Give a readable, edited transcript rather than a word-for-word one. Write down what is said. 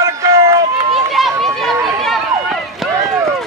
Girl! Easy up, easy up, easy up.